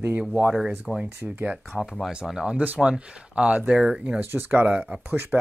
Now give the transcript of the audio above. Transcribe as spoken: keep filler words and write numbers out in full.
The water is going to get compromised on. On this one, uh, there, you know, it's just got a, a pushback.